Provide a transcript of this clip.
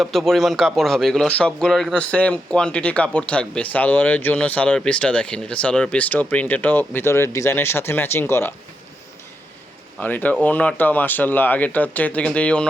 পর্যাপ্ত পরিমাণ কাপড় হবে, এগুলো সবগুলোর কিন্তু সেম কোয়ান্টিটি কাপড় থাকবে। সালোয়ারের জন্য সালোয়ার পিসটা দেখেন, এটা সালোয়ার পিসটাও প্রিন্টেডটাও ভিতরের ডিজাইনের সাথে ম্যাচিং করা। আর এটা ওড়নাটাও মাশাআল্লাহ, আগেরটার চাইতে কিন্তু এই ওড়না।